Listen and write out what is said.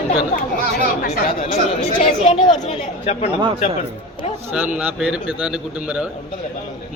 చెప్పండి చెప్పండి. సార్, నా పేరు పితాని కుటుంబరావు.